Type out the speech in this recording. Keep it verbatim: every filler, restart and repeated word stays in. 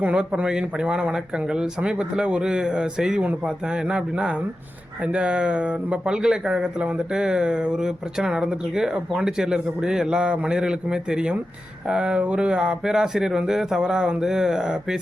வினோத் பரமகியின் பணிவான வணக்கங்கள். சமீபத்தில் ஒரு அஹ், செய்தி ஒன்று பார்த்தேன். என்ன அப்படின்னா, இந்த நம்ம பல்கலைக்கழகத்தில் வந்துட்டு ஒரு பிரச்சனை நடந்துகிட்ருக்கு. பாண்டிச்சேரியில் இருக்கக்கூடிய எல்லா மனிதர்களுக்குமே தெரியும். அஹ், ஒரு பேராசிரியர் வந்து தவறாக வந்து அஹ், பேசி.